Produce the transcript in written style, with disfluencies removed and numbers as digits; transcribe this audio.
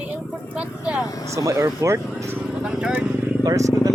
Airport banda. Sa may airport? Walang charge. Pares ko na.